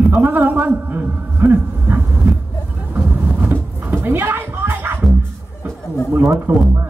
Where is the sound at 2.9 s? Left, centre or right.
Right.